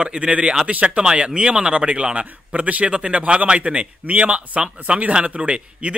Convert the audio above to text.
ഇതിനെതിരെ അതിശക്തമായ നിയമ നടപടികളാണ് പ്രതിഷേധത്തിന്റെ ഭാഗമായി തന്നെ നിയമ സംവിധാനത്തിലൂടെ.